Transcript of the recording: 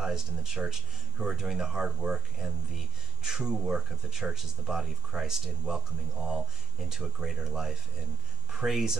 In the church who are doing the hard work and the true work of the church as the body of Christ in welcoming all into a greater life in praise.